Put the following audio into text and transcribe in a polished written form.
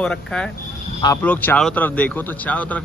हो रखा है। आप लोग चारों तरफ देखो तो चारों तरफ।